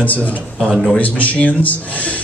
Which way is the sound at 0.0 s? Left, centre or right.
Left.